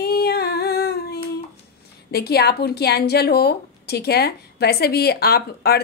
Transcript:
आए। देखिए आप उनकी एंजल हो, ठीक है। वैसे भी आप अर्थ।